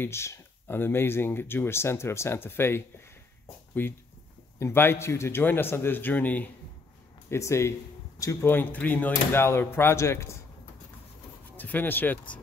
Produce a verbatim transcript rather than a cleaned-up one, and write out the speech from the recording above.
On the amazing Jewish Center of Santa Fe. We invite you to join us on this journey. It's a two point three million dollar project to finish it.